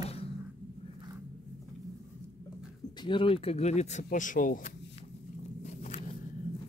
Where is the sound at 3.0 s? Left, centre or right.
Centre.